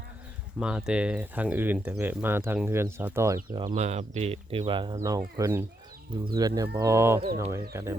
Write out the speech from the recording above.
มาแต่ทางอื่น แต่แวะมาทางเฮือนสาวต้อย เพื่อมาอัปเดต หรือว่าน้องเพิ่นอยู่เฮือนแน่บ่ พี่น้องเอ้ย ก็ได้